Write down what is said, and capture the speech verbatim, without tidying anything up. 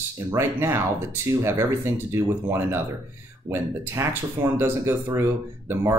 And right now, the two have everything to do with one another. When the tax reform doesn't go through, the market